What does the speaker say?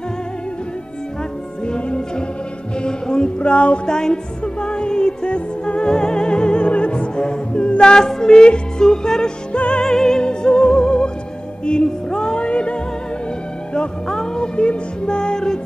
Herz hat Sehnsucht und braucht ein zweites Herz, das mich zu verstehen sucht, in Freuden, doch auch im Schmerz.